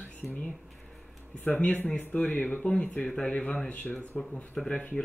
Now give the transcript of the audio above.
Семьи. И совместные истории. Вы помните Виталия Ивановича, сколько он фотографировал?